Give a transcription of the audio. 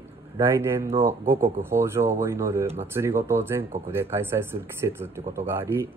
来年の五穀豊穣を祈る祭りごとを全国で開催する季節ってことがあり、